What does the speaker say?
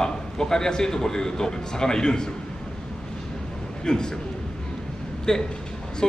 分かりやすいところで言うと、魚いるんですよ。いるんですよ。で、そう。